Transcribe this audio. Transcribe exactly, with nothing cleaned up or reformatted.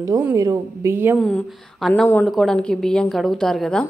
మీరు బియ్యం అన్నం వండుకోవడానికి బియ్యం కడుగుతారు కదా.